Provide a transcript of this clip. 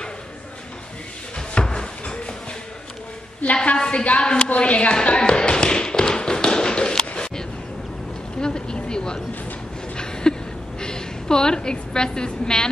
La castigaron por llegar tarde. Look at all the easy ones. Por expresses.